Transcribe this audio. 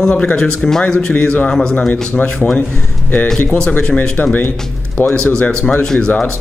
Os aplicativos que mais utilizam armazenamento do smartphone, que consequentemente também podem ser os apps mais utilizados.